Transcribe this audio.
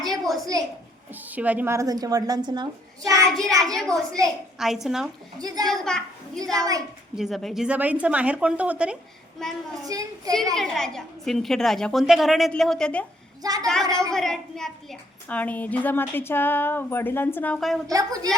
भोसले. शिवाजी महाराजांच्या वडिलांचं नाव? शहाजी राजे भोसले. आईचं नाव? जिजाबाई. जिजाबाई. जिजाबाईंचं माहेर कोणतं होतं रे? मॅम, सिंदखेड राजा. सिंदखेड राजा. कोणत्या घराण्यातल्या होत्या त्या? जाधव घराण्यातल्या. आणि जिजामातेच्या वडिलांचं नाव काय होतं? लखुजी.